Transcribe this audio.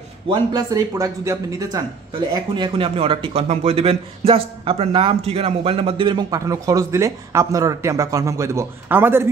One প্লাসের এই product যদি আপনি নিতে চান তাহলে এখনই আপনি অর্ডারটি কনফার্ম করে দেবেন। জাস্ট আপনার নাম, ঠিকানা, মোবাইল নাম্বার দেবেন এবং পাঠানো খরচ দিলে আপনার অর্ডারটি আমরা কনফার্ম করে দেবো। আমাদের।